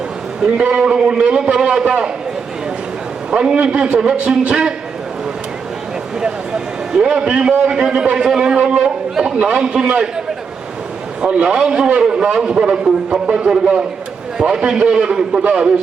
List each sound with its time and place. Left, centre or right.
0.6 s a man's voice: centre
3.3 s a man's voice: centre
6.9 s a man's voice: centre
11.4 s a man's voice: centre